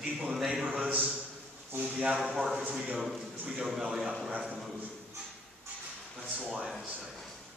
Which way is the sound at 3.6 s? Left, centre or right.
Centre.